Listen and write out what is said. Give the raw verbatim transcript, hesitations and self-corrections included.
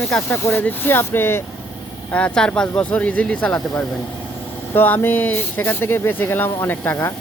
আমি কাজটা করে দিচ্ছি, আপনি চার পাঁচ বছর ইজিলি চালাতে পারবেন। তো আমি সেখান থেকে বেঁচে গেলাম অনেক টাকা।